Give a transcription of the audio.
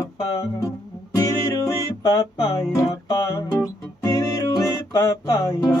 Pa, tibirubi, pa, pa, ira, pa, tibirubi, pa, pa, ira.